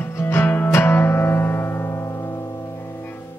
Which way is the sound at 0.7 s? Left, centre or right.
Left.